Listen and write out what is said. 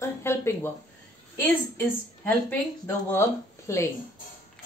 A helping verb. Is is helping the verb playing.